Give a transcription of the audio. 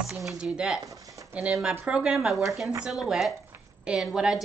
See me do that. And in my program, I work in Silhouette. And what I